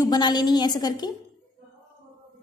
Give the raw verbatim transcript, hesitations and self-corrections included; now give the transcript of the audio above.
बना लेनी है ऐसे करके।